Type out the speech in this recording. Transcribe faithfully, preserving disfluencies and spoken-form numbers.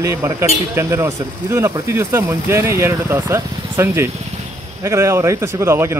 ಮರಕಟ್ಟಿ ಚಂದನ sir. ಇದು ನಾವು ಪ್ರತಿ ದಿವಸ ಮುಂಜಾನೆ ಎರಡು ತಾಸು, ಸಂಜೆ, ಯಾಕಂದರೆ ಅವ್ರು ರೈತ ಸಿಗೋದು ಅವಾಗಿನ.